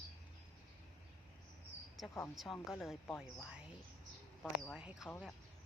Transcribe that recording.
เจ้าของช่องก็เลยปล่อยไว้ ปล่อยไว้ให้เขาแบบ